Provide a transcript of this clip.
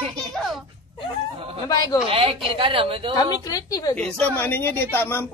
Nampak, cikgu? Eh, kira karam tu. Kami kreatif, cikgu. Okay, so maknanya dia tak mampu.